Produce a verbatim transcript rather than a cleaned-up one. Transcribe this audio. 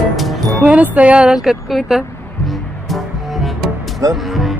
وين السيارة الكتكوتة؟